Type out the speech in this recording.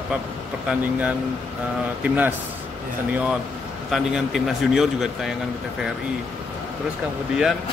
Pertandingan timnas senior, pertandingan timnas junior juga ditayangkan ke TVRI. Terus kemudian.